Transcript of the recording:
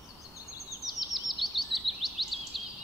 (no speech)